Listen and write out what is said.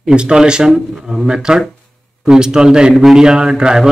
Installation method to install the NVIDIA driver.